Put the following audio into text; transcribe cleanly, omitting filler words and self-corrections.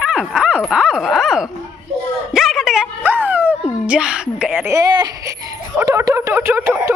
আও আও আও আও, যা এখান থেকে, যা গয়া রে। ওঠো ওঠো ওঠো ওঠো ওঠো ওঠো।